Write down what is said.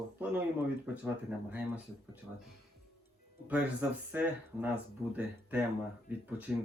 Плануємо відпочивати, намагаємося відпочивати. Перш за все, у нас буде тема відпочинку.